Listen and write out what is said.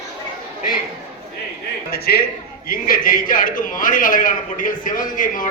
வந்துச்சு. இங்க ஜெயிச்சு அடுத்து மாநில அளவிலான போட்டிகள் சிவகங்கை மாவட்டம்.